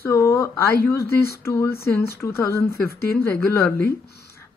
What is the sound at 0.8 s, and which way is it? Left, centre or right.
A woman's voice, left.